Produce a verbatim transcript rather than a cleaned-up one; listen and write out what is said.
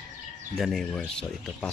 The neighbors. So ito pa.